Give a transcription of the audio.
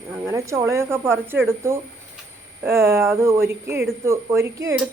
അങ്ങനെ ചുളയൊക്കെ പറിച്ചെടുത്തു. അത് ഒരുക്കിയെടുത്തു.